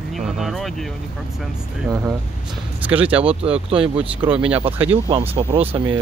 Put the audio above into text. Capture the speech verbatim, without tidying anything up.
Не на Ага. народе, у них акцент стоит. Ага. Скажите, а вот кто-нибудь, кроме меня, подходил к вам с вопросами?